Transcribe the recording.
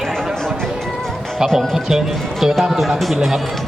ครับผมเชิญโตโยต้าประตูน้ำพระอินทร์เลยครับ